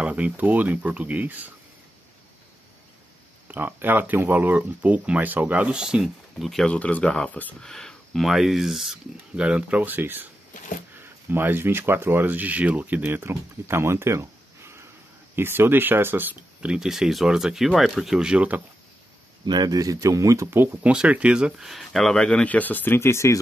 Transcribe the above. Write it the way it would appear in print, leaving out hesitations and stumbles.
Ela vem toda em português. Tá? Ela tem um valor um pouco mais salgado, sim, do que as outras garrafas. Mas garanto pra vocês, mais de 24 horas de gelo aqui dentro e tá mantendo. E se eu deixar essas 36 horas aqui, vai, porque o gelo tá, né, derreteu muito pouco, com certeza ela vai garantir essas 36